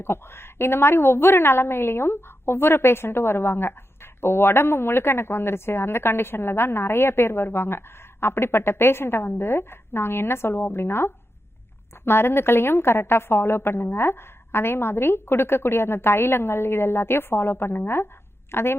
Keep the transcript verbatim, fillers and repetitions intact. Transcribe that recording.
இருக்கும். இந்த மாதிரி ஒவ்வொரு நிலமையிலையும் ஒவ்வொரு பேஷண்ட்டும் வருவாங்க. இப்போ உடம்பு முழுக்க எனக்கு வந்துருச்சு, அந்த கண்டிஷனில் தான் நிறைய பேர் வருவாங்க. அப்படிப்பட்ட பேஷண்ட்டை வந்து நாங்கள் என்ன சொல்லுவோம் அப்படின்னா, மருந்துகளையும் கரெக்டாக ஃபாலோ பண்ணுங்கள், அதே மாதிரி கொடுக்கக்கூடிய அந்த தைலங்கள் இது எல்லாத்தையும் ஃபாலோ பண்ணுங்கள். அதே.